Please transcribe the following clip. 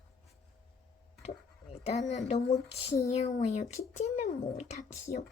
일단은 너무 귀여워요. 키티는 뭐 다 귀엽.